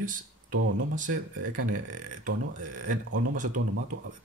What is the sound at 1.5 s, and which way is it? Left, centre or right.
Speech, right.